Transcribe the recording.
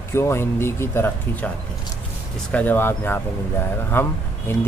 क्यों हिंदी की तरक्की चाहते हैं, इसका जवाब यहाँ पे मिल जाएगा। हम हिंदी।